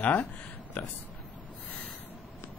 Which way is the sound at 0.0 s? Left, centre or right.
Left.